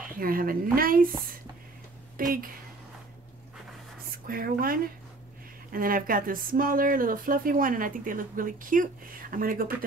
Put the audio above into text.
Here I have a nice big square one. And then I've got this smaller little fluffy one, and I think they look really cute. I'm gonna go put them